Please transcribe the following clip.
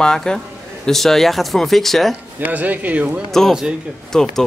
Maken. Dus jij gaat het voor me fixen, hè? Jazeker, jongen. Top. Jazeker. Top, top.